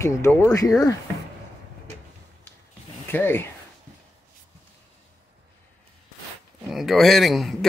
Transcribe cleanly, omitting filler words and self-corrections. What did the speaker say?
Door here. Okay. Go ahead and